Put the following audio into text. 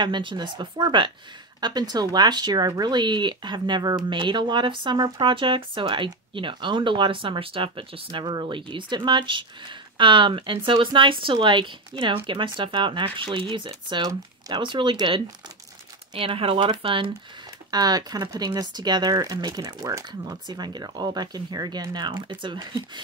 I've mentioned this before, but up until last year, I really have never made a lot of summer projects. So I, you know, owned a lot of summer stuff, but just never really used it much. And so it was nice to, like, you know, get my stuff out and actually use it. So that was really good. And I had a lot of fun kind of putting this together and making it work. And let's see if I can get it all back in here again now. It's a